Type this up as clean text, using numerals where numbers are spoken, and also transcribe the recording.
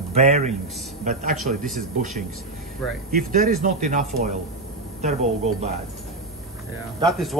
Bearings, but actually this is bushings. Right. If there is not enough oil, turbo will go bad. Yeah. That is